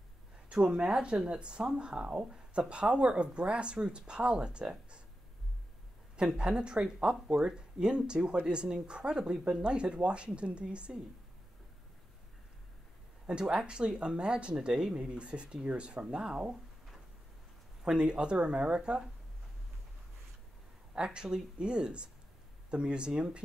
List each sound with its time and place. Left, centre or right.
0.5 s speech: right
6.1 s speech: right
13.3 s speech: right
14.5 s speech: centre
15.1 s speech: right
17.8 s speech: right
20.9 s speech: right